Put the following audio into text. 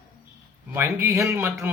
வங்கிகள் மற்றும்